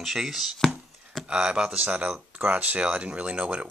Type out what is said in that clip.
Chase. I bought this at a garage sale. I didn't really know what it